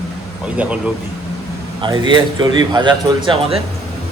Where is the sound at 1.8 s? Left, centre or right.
Centre.